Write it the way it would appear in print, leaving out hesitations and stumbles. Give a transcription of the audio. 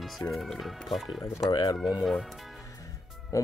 Here in the little pocket. I could probably add one more.